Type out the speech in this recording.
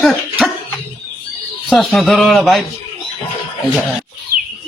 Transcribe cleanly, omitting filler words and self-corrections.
চশমা ধরো ভাই।